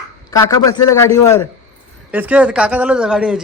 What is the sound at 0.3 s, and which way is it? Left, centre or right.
Speech, centre.